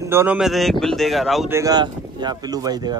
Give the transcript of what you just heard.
इन दोनों में से एक बिल देगा, राहु देगा या पिल्लू भाई देगा।